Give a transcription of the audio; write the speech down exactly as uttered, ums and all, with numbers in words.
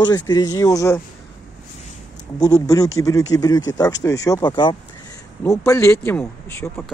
Тоже впереди уже будут брюки, брюки, брюки. Так что еще пока, ну, по-летнему, еще пока.